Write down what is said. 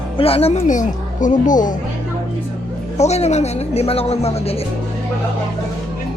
Wala naman eh. Puro buo. Okay naman, ano? Hindi man ako nagmamadali.